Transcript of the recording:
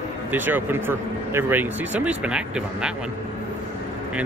These are open for everybody. You can see somebody's been active on that one. And